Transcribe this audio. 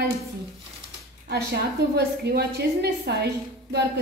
Alții. Așa că vă scriu acest mesaj doar că.